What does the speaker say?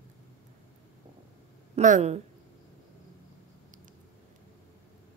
Mang.